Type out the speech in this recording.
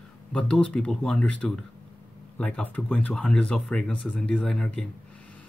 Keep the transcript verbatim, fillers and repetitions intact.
But those people who understood, like after going through hundreds of fragrances in designer game.